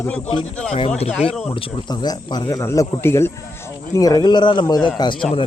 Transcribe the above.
குட்டி கோயம்புத்தூருக்கு முடிச்சு கொடுத்தாங்க. பாருங்கள், நல்ல குட்டிகள். நீங்கள் ரெகுலராக நம்ம இதை கஸ்டமர்.